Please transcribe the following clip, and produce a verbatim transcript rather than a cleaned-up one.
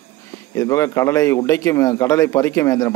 இது போக கடலை உடைக்கும், கடலை பறிக்கும் இயந்திரம்.